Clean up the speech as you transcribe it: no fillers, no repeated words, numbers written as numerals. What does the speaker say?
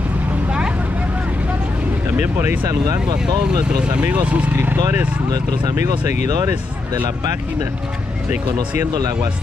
También por ahí saludando a todos nuestros amigos suscriptores, nuestros amigos seguidores de la página de Conociendo la Huasteca.